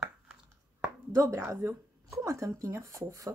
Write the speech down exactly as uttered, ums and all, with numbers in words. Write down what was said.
Dobrável, com uma tampinha fofa.